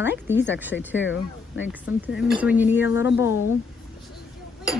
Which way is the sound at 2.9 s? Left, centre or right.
Left.